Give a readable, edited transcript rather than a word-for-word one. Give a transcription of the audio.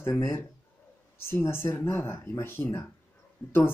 Tener sin hacer nada, imagina. Entonces,